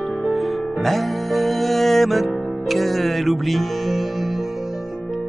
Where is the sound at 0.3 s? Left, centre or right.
Centre.